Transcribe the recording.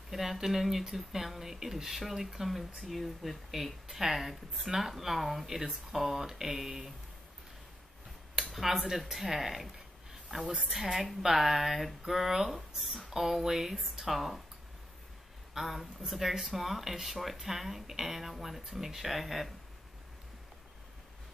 Good afternoon, YouTube family. It is Shirley coming to you with a tag. It's not long. It is called a positive tag. I was tagged by Girls Always Talk. It was a very small and short tag, and I wanted to make sure I had